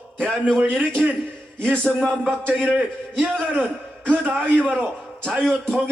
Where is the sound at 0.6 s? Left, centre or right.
Right.